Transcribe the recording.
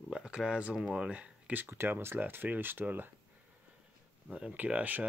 Próbálok rázoomolni. Kiskutyám, azt lehet fél is tőle. Nagyon királyság.